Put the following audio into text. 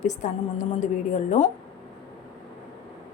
చూపిస్తాను ముందు ముందు వీడియోల్లో.